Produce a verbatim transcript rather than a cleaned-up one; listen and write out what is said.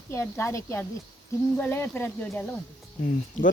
ತಾರೀಕು ಅದು ತಿಂಗಳೇ ಪ್ರತಿಯೊಂದೆಲ್ಲ ಉಂಟು. ಹ್ಞೂ.